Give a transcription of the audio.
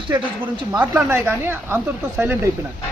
Status గురించి మాట్లాడినాయి కానీ అంతటితో సైలెంట్ అయిపోయినాయి.